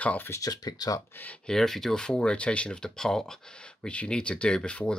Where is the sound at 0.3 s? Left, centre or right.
Left.